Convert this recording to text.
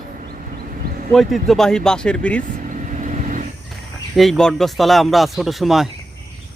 ঐতিহ্যবাহী বাঁশের ব্রিজ। এই বটগাছতলায় আমরা ছোট সময়।